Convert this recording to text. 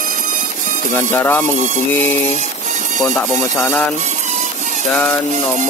Dengan cara menghubungi kontak pemesanan dan nomor.